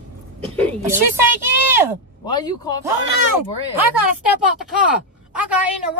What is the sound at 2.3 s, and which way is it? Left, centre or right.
Speech, centre.